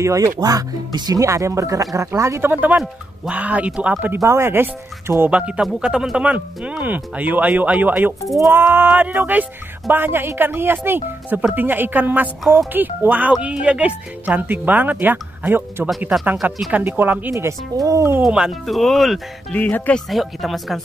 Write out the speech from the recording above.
Ayo, ayo. Wah, di sini ada yang bergerak-gerak lagi teman-teman. Wah, itu apa di bawah ya guys? Coba kita buka teman-teman. Ayo, ayo, ayo, ayo. Wah, ini dong guys, banyak ikan hias nih. Sepertinya ikan mas koki. Wow, iya guys, cantik banget ya. Ayo, coba kita tangkap ikan di kolam ini guys. Mantul. Lihat guys, ayo kita masukkan.